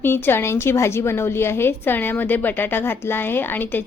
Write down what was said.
मी चण्यांची भाजी बनवली आहे. चण्यामध्ये बटाटा घातला आहे आणि.